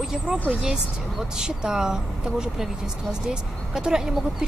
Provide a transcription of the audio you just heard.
У Европы есть вот счета того же правительства здесь, которые они могут.